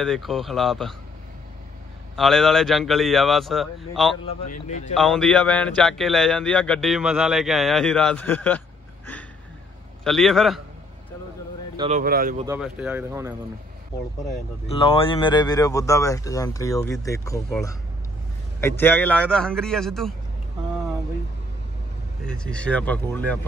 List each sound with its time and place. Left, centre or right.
0.0 s a man's voice: centre
2.1 s a man's voice: centre
4.6 s speech: left
4.9 s a man's voice: centre
11.7 s speech: centre
12.0 s speech: right
12.4 s a man's voice: centre
14.2 s a man's voice: centre
22.2 s a man's voice: centre